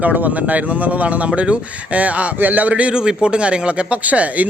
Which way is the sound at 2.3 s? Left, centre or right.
Right.